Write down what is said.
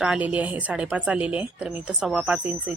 आलेली आहे, 5.5 आलेली आहे. तर मी इथं 5.25 इंच.